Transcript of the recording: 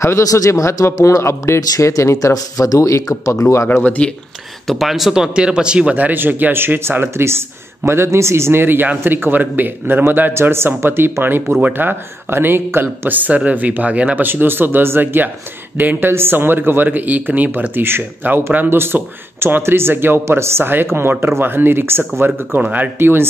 હવે દોસ્તો, જે મહત્વપૂર્ણ અપડેટ છે તેની તરફ વધુ એક પગલું આગળ વધીએ તો 573 પછી વધારે જગ્યા છે 37 મદદનીશ ઇજનેર યાંત્રિક વર્ગ 2, નર્મદા જળ સંપત્તિ પાણી પુરવઠા અને કલ્પસર વિભાગ. એના પછી દોસ્તો, 10 જગ્યા ડેન્ટલ સંવર્ગ વર્ગ 1ની ભરતી છે. આ ઉપરાંત દોસ્તો, 34 જગ્યા ઉપર સહાયક મોટર વાહન નિરીક્ષક વર્ગ 3 આરટીઓ.